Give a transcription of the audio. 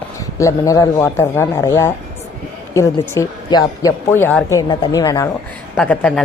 இல்லை மினரல் வாட்டர்லாம் நிறையா இருந்துச்சு. எப்போ யாருக்கு என்ன தண்ணி வேணாலும் பக்கத்தில்.